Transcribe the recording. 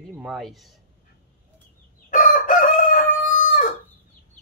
Demais.